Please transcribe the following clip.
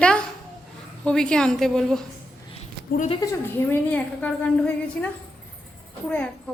এটা হবিকে আনতে বলবো। পুরো দেখেছো ঘেমে নিয়ে একাকার কাণ্ড হয়ে গেছি না, পুরো এক।